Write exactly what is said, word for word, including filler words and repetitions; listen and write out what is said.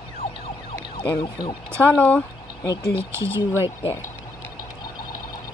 Then from the tunnel, and it glitches you right there.